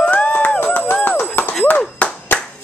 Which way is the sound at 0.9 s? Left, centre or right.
Left.